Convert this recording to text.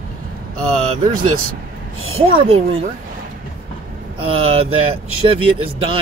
There's this horrible rumor that Cheviot is